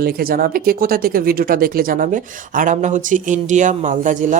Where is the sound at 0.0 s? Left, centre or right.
Right.